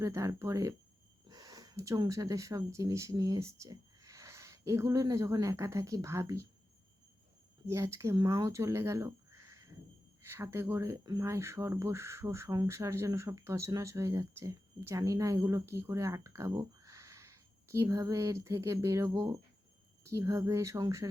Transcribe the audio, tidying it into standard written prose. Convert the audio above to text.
তারপরে সংসারের সব জিনিস নিয়ে এসছে। এগুলো না যখন একা থাকি ভাবি যে আজকে মাও চলে গেল, সাথে করে মায়ের সর্বস্ব সংসার যেন সব তছনছ হয়ে যাচ্ছে। জানি না এগুলো কি করে আটকাবো, কিভাবে এর থেকে বেরোবো, কিভাবে সংসার।